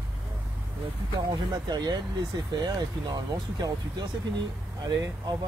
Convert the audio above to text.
On n'a plus qu'à ranger le matériel, laisser faire, et puis normalement sous 48 heures c'est fini. Allez, au revoir.